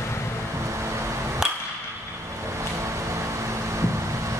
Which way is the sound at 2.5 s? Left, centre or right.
Right.